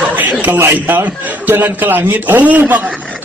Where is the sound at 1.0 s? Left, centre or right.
Right.